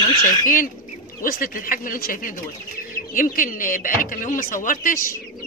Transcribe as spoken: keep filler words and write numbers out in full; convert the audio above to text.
أنتم شايفين وصلت للحجم اللي أنتم شايفينه دول. يمكن بقالي كام يوم ما صورتش.